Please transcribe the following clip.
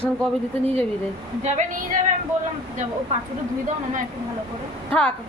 কবে দিতে নিয়ে যাবি রে? যাবে, নিয়ে যাবে, আমি বললাম যাবো। ও পাঁচুটা ধুই দাও না মা একটু ভালো করে। থাক।